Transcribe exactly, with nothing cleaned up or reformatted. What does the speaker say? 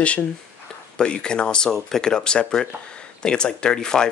Edition, but you can also pick it up separate. I think it's like thirty-five.